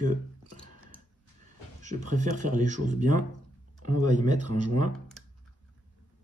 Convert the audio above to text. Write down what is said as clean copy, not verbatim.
Je préfère faire les choses bien. On va y mettre un joint.